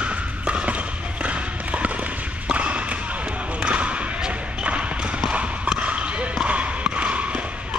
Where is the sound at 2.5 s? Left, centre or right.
Right.